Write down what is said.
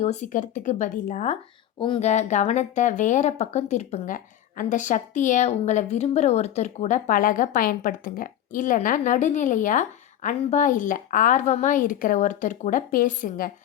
யோசிக்கிறதுக்கு பதிலாக உங்கள் கவனத்தை வேறு பக்கம் திருப்புங்க. அந்த சக்தியை உங்களை விரும்புகிற ஒருத்தர் கூட பழக பயன்படுத்துங்க. இல்லைன்னா நடுநிலையாக அன்பாக இல்லை ஆர்வமாக இருக்கிற ஒருத்தர் கூட பேசுங்க.